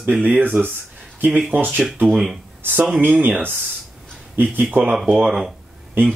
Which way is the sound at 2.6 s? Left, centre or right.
Right.